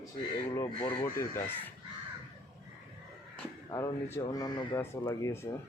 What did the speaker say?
এগুলো বরবটির গাছ, আরও নিচে অন্যান্য গাছও লাগিয়েছে।